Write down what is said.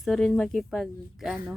Gusto rin makipag ano.